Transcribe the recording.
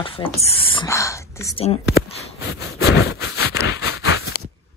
Outfits. This thing.